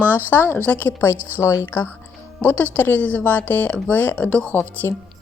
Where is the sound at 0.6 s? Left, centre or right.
Left.